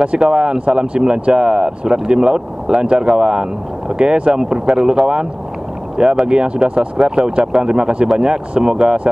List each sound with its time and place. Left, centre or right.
0.0 s speech: right